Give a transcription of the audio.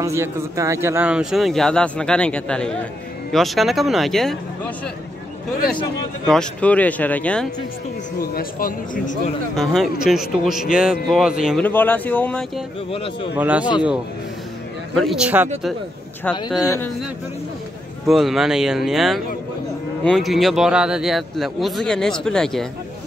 Bizga qiziqqan akalarimiz uchun gavdasini qarang kattaligini. Yoshi qanaqa buni, aka? Yoshi 4 yashar. Yoshi 4 yashar ekan. 3-tug'ish bo'ldi. Mana shu qonni 3-bolasi. Aha, 3-tug'ishga bo'g'oz ekan. Buni bolasi yo'qmi, aka? Yo'q, bolasi yo'q. Bolasi yo'q. Bir 2 hafta, 2 hafta bo'ldi, mana yilni ham 10 kunga boradi deyaptilar. O'ziga nech pul, aka?